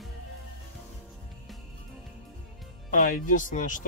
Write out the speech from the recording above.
А, единственное, что